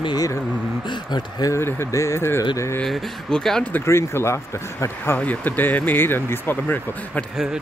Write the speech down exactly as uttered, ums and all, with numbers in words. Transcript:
We'll get onto the green colour after. You spot the miracle.